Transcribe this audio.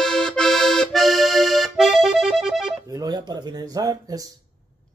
Y luego ya para finalizar es.